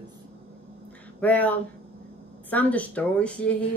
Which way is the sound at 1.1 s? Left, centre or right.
Centre.